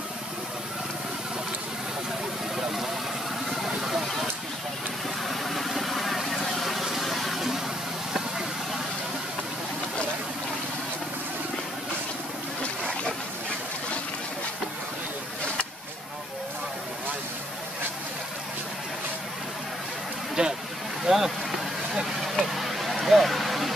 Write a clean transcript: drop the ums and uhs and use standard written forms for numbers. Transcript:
Yeah.